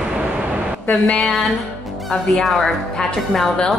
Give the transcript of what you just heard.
The man of the hour, Patrick Melville.